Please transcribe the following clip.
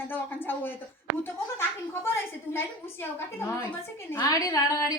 દવાખાને જવું હોય તો. હું તો કહું કે કાકીને ખબર હશે, તું લાઈને પૂછી આવ. કાકી, તમને ખબર છે કે નહીં? આડી રાડા રાડી.